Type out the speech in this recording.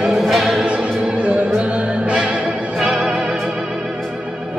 To the run.